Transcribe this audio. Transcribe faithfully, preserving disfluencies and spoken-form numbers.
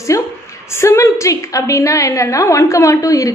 Symmetric அப்படின்னா என்னன்னா one comma two இருக்கு.